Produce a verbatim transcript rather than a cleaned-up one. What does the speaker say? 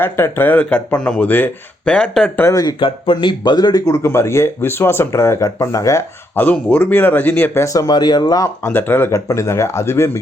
பேட்டை trailer cut பண்ணும்போது பேட்டை ட்ரெய்லருக்கு cut பண்ணி பதிலடி கொடுக்க மாதிரியே விஸ்வாசம் ட்ரெய்லர் கட் பண்ணாங்க. அதுவும் ஒருமையில் ரஜினியை பேச மாதிரியெல்லாம் அந்த ட்ரெய்லர் கட் பண்ணியிருந்தாங்க. அதுவே.